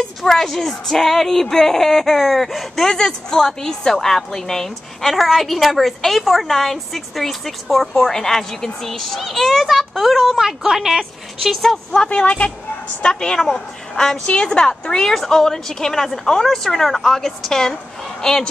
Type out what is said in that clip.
Precious teddy bear. This is Fluffy, so aptly named, and her ID number is A4963644, and as you can see, she is a poodle. My goodness, she's so fluffy like a stuffed animal. She is about 3 years old, and she came in as an owner surrender on August 10th, and